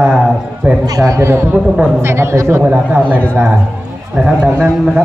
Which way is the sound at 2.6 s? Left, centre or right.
Right.